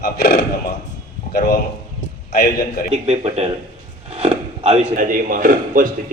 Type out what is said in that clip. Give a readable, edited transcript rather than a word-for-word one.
આપણા કરવામાં આયોજન કરે. હાર્દિકભાઈ પટેલ આવી હાજરીમાં ઉપસ્થિત.